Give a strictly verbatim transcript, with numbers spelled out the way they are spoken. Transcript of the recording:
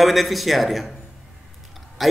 Beneficiaria. Hay